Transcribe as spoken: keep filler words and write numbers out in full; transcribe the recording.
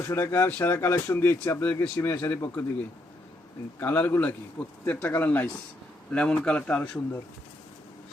টাকার সেরা কালেকশন দিয়েছি আপনাদেরকে সীমিয়া শাড়ির পক্ষ থেকে। কালারগুলো কি, প্রত্যেকটা colour nice. Lemon কালারটা আরো সুন্দর।